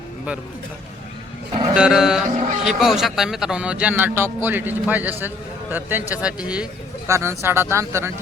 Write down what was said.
बरोबर. तर ही पाहू शकता मित्रांनो, ज्यांना टॉप क्वालिटीची पाहिजे असेल तर त्यांच्यासाठी ही, कारण साडात अंतर.